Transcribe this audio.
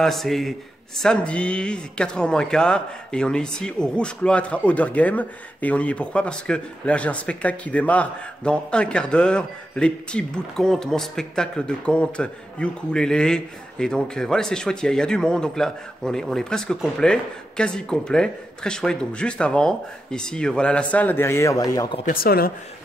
C'est samedi, 4h moins quart, et on est ici au Rouge Cloître à Auderghem. Et on y est pourquoi? Parce que là, j'ai un spectacle qui démarre dans un quart d'heure, les petits bouts de contes, mon spectacle de contes ukulélé. Et donc voilà, c'est chouette, il y a du monde. Donc là, on est presque complet, quasi complet, très chouette. Donc juste avant, ici, voilà la salle, derrière, bah, il n'y a encore personne, hein.